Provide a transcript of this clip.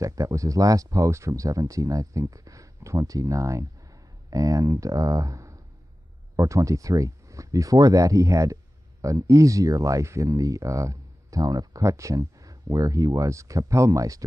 That was his last post from 17, I think, 29, and or 23. Before that, he had an easier life in the town of Kutchin, where he was Kapellmeister.